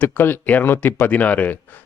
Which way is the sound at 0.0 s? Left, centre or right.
Left.